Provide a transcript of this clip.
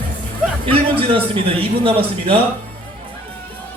1분 지났습니다. 2분 남았습니다.